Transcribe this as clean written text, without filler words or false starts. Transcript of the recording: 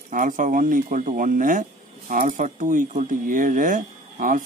Alpha 1 equal to 1, alpha 2 equal to 7, alpha.